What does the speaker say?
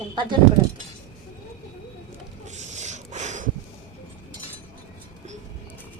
পাঁচজন করে।